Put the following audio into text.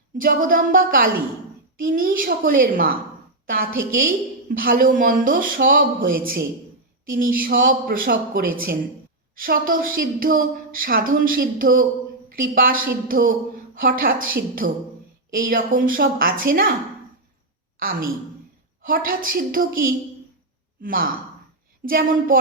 জগদম্বা কালী, তিনিই সকলের মা, তা থেকেই ভালো মন্দ সব হয়েছে, তিনি সব প্রসব করেছেন। স্বতঃসিদ্ধ, সাধনসিদ্ধ, কৃপাসিদ্ধ, হঠাৎ সিদ্ধ, এই রকম সব আছে না? আমি, হঠাৎ সিদ্ধ কি? মা, যেমন।